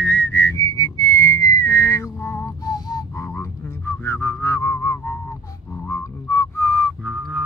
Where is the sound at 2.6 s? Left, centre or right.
Left.